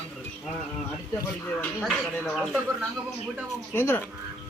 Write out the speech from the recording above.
அடித்தபடியே வந்து இந்த கடையில் வாங்க. நாங்க போங்க, போயிட்டா போங்க. சேந்திரன்.